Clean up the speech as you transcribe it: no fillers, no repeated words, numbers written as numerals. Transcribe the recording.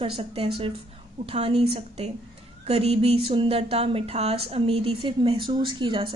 कर सकते हैं, सिर्फ उठा नहीं सकते। गरीबी, सुंदरता, मिठास, अमीरी सिर्फ महसूस की जा सकती।